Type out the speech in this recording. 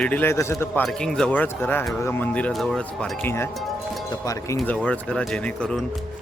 शिर्डीला येत असेल तर पार्किंग जवळच करा. हे बघा, मंदिराजवळच पार्किंग आहे, तर पार्किंग जवळच करा, जेणेकरून.